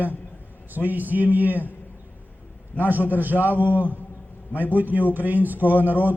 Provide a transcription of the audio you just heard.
Свої сім'ї, нашу державу, майбутнє українського народу.